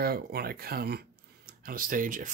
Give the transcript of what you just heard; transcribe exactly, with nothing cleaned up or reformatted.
When I come on stage, it